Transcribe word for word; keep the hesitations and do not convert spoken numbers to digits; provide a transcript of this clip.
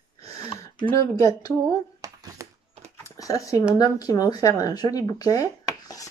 Le gâteau. Ça, c'est mon homme qui m'a offert un joli bouquet.